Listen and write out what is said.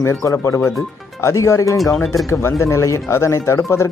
மேற்கொள்ளப்படுவது அதிகாரிகளின் கவனத்திற்கு வந்த நிலையில் அதனை தடுப்பதற்கு.